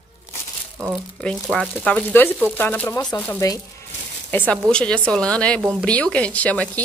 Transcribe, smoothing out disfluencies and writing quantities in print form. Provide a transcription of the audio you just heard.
Ó, vem 4. Tava de 2 e pouco, tava na promoção também. Essa bucha de Assolan, né? Bombril, que a gente chama aqui.